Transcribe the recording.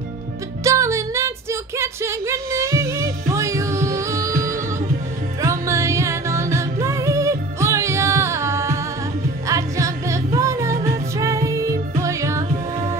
But darling, I'd still catch a grenade for you. Throw my hand on the blade for ya. I jump in front of a train for ya.